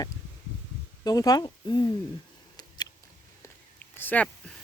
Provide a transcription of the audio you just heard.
ลงท้อง แซ่บ